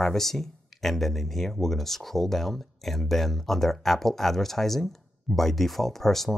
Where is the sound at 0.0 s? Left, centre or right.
Centre.